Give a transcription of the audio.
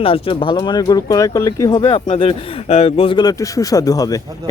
আর ভালো মানের গরু ক্রয় করলে কি হবে, আপনাদের গোশগুলো একটু সুস্বাদু হবে।